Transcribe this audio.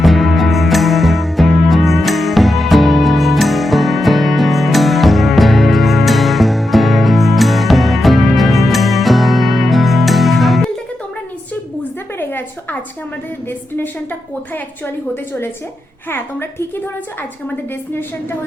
Thumbnail দেখে তোমরা নিশ্চয়ই বুঝতে পেরে গেছো আজকে আমাদের ডেস্টিনেশনটা কোথায় অ্যাকচুয়ালি হতে চলেছে। হ্যাঁ, তোমরা ঠিকই ধরেছো, আজকে আমাদের ডেস্টিনেশনটা।